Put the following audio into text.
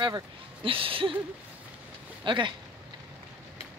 Forever. Okay.